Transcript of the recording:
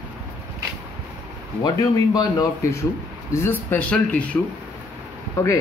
What do you mean by nerve tissue? This is a special tissue. Okay.